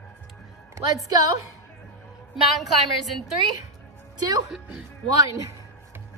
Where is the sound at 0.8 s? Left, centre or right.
Right.